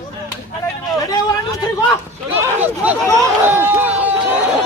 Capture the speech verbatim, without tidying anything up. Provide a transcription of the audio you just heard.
Ready, one, two, three, go!